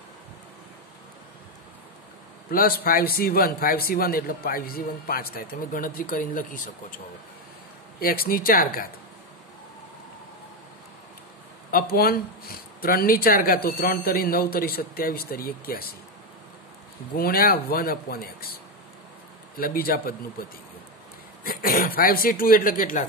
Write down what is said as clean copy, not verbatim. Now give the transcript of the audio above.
Plus five C one, five C one એટલે five C one પાંચ થાય, તમે ગણતરી કરીને લખી શકો છો. હવે એક્સની ચાર ઘાત અપોન ત્રણની ચાર ઘાત, તો ત્રણ તરી નવ તરી 27 તરી 81 ગુણ્યા one upon x. એટલે બીજા પદનું પતી ગયું. Five C two એટલે કેટલા?